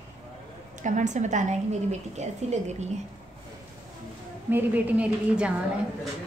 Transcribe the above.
Comments में बताना है कि मेरी बेटी कैसी लग रही है। मेरी बेटी मेरे लिए जान है।